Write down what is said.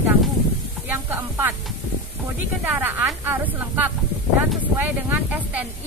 Terganggu. Yang keempat, bodi kendaraan harus lengkap dan sesuai dengan STNI.